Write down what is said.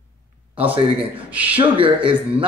I'll say it again. Sugar is